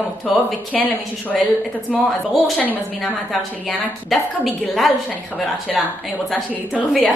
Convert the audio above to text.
אותו, וכן, למי ששואל את עצמו, אז ברור שאני מזמינה מהאתר של יאנה, כי דווקא בגלל שאני חברה שלה, אני רוצה שהיא תרוויח.